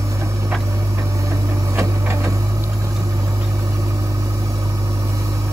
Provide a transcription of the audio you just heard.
(no speech)